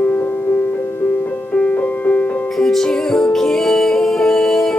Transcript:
Could you give?